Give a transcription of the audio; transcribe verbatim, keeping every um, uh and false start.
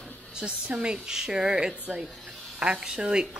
Just to make sure it's like actually